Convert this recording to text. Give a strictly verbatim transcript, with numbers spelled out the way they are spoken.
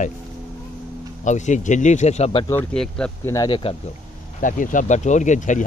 और इसी झिल्ली से सब बटोर के एक तरफ किनारे कर दो, ताकि सब बटोर के झरिया।